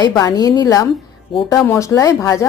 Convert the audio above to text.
তাই বানিয়ে নিলাম গোটা মশলায় ভাজা।